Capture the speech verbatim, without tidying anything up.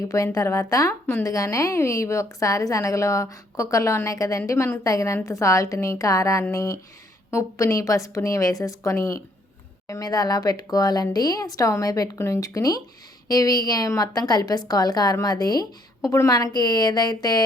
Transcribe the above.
వేగిపోయిన తర్వాత ముందుగానే ఇవి ఒకసారి శనగలు కుక్కర్లో ఉన్నాయి కదండి, మనకు తగినంత సాల్ట్ని, కారాన్ని, ఉప్పుని, పసుపుని వేసేసుకొని మీద అలా పెట్టుకోవాలండి. స్టవ్ మీద పెట్టుకుని ఉంచుకుని ఇవి మొత్తం కలిపేసుకోవాలి కారం అది. ఇప్పుడు మనకి ఏదైతే.